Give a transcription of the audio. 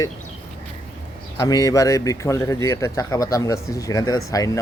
আমি এবারে বৃক্ষমেলা থেকে যে একটা চাকা বাতাম গাছ নিয়েছি, সেখান থেকে সাইন।